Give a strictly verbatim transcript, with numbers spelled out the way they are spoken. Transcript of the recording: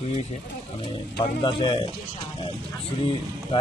চুরি হয়েছে। আমি বারান্দাতে চুরি।